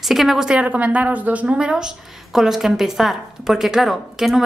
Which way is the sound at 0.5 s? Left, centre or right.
Right.